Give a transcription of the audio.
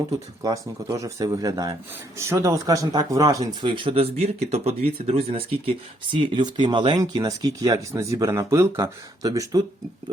Тут класненько теж все виглядає. Щодо, скажімо так, вражень своїх щодо збірки, то подивіться, друзі, наскільки всі люфти маленькі, наскільки якісно зібрана пилка. Тобі ж тут.